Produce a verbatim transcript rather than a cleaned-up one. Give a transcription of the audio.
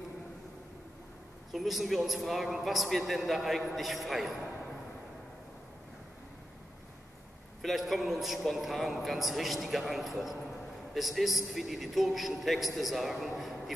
So müssen wir uns fragen, was wir denn da eigentlich feiern. Vielleicht kommen uns spontan ganz richtige Antworten. Es ist, wie die liturgischen Texte sagen, die